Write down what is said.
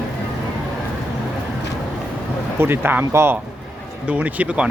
ผู้ติดตามก็ ดูในคลิปไปก่อน